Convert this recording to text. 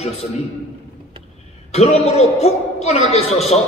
주셨으니 그러므로 굳건하게 서서.